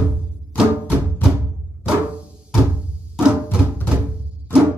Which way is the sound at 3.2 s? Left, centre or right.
Centre.